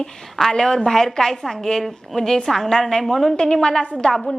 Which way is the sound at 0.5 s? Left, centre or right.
Centre.